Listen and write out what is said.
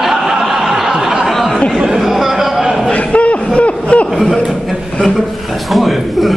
That's fine.